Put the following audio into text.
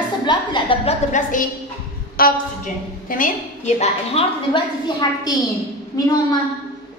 Blood؟ لا، ده blood plus إيه؟ أكسجين، تمام. يبقى ال heart دلوقتي فيه حاجتين، مين هما؟